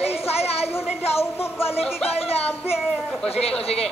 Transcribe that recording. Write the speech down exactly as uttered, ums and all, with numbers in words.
Saya ayune ndak umum kok iki kaya nyambe. Kok sik, kok sik.